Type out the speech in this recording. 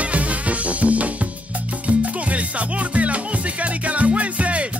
Con el sabor de la música nicaragüense.